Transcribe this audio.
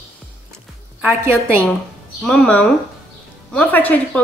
Aqui eu tenho mamão, uma fatia de pão.